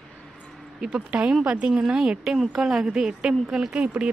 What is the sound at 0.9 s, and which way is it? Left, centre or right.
A woman's voice, right.